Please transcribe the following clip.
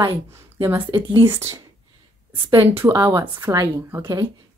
They must at least spend 2 hours flying, okay?